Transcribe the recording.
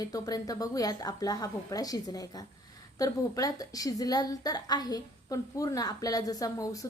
तोपर्यंत बघूयात आपला हा भोपळा शिजलाय का. तर भोपळा शिजला तर आहे, पण पूर्ण आपल्याला जसा मऊसूत.